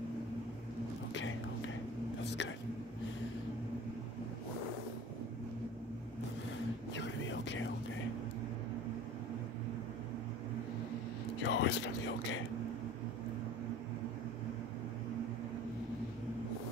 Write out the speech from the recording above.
Okay, okay. That's good. You're gonna be okay, okay? You're always gonna be okay.